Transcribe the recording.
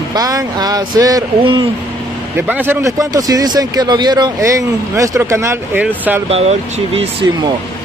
Les van a hacer un descuento si dicen que lo vieron en nuestro canal El Salvador Chivísimo.